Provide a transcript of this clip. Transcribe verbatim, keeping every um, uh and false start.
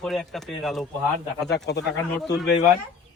করে একটা পেয়ে গেল উপহার। দেখা যাক কত টাকার নোট তুলবে এবার।